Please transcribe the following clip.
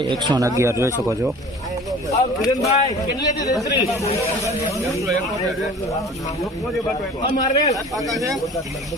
111 જોઈ શકો છો.